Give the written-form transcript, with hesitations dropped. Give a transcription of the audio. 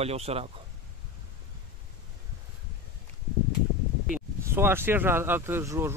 Aoleu, săracul. S-o așeza atât jos.